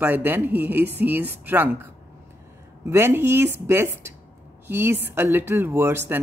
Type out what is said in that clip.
By then he is drunk. When he is best, he is a little worse than.